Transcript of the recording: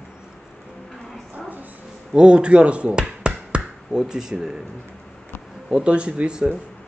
어떻게 알았어? 멋지시네. 어떤 시도 있어요?